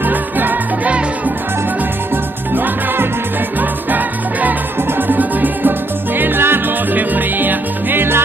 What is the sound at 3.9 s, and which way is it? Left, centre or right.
Music, right.